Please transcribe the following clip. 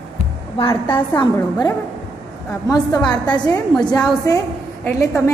વાર્તા સાંભળો, બરાબર? મસ્ત વાર્તા છે, મજા આવશે. એટલે તમે.